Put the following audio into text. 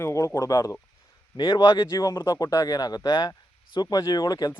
ಇವುಗಳು ಕೊಡಬಾರ್ದು. ನೇರವಾಗಿ ಜೀವಾಮೃತ ಕೊಟ್ಟಾಗ ಏನಾಗುತ್ತೆ, ಸೂಕ್ಷ್ಮಜೀವಿಗಳು ಕೆಲಸ.